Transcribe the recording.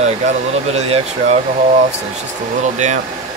I got a little bit of the extra alcohol off, so it's just a little damp.